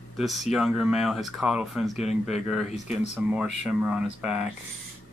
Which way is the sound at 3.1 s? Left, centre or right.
Centre.